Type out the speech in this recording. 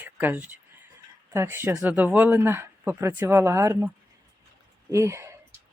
Як кажуть. Так що задоволена, попрацювала гарно і.